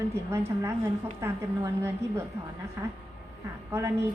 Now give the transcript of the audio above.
นถึงวันชำระเงินครบตามจำนวนเงินที่เบิกถอนนะคะ ค่ะกรณี